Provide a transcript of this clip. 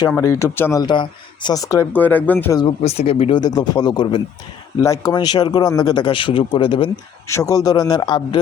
আমার ইউটিউব চ্যানেলটা সাবস্ক্রাইব করে রাখবেন, ফেসবুক পেজ থেকে ভিডিও দেখলে ফলো করবেন, like, comment, share করে অন্যকে দেখার সুযোগ করে দেবেন। সকল ধরনের আপডেট।